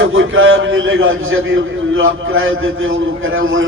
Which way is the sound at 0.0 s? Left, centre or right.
Right.